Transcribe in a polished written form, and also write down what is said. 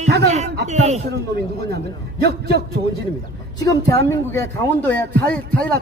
가장 앞장서는 놈이 누구냐면 역적 조원진입니다. 지금 대한민국의 강원도의 차이라.